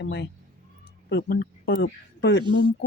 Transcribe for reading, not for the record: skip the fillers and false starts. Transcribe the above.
เมย เปิดมุม